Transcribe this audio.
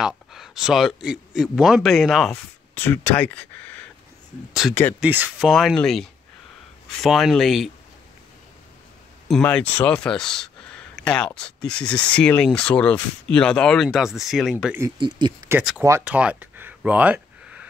So it won't be enough to get this finely made surface out. This is a sealing sort of, you know, the O-ring does the sealing, but it gets quite tight, right?